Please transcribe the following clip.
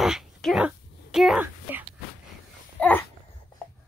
Girl, girl.